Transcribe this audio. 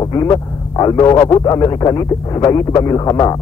על מעורבות אמריקנית צבאית במלחמה.